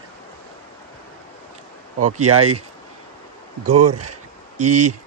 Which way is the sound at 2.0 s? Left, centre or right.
Right.